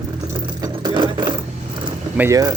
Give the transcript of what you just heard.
เยอะไหม ไม่เยอะ